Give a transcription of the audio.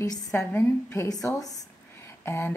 7 pesos, and